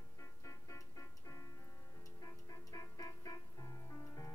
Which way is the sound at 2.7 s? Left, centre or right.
Left.